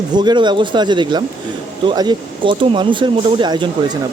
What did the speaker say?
ভোগেরও ব্যবস্থা আছে দেখলাম। তো আজকে কত মানুষের মোটামুটি আয়োজন করেছেন আপনি?